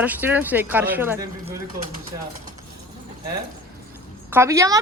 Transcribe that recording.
Karıştırıyorum size, karışıyorlar. Harbiden bir bölük olmuş ha. He? Kabi.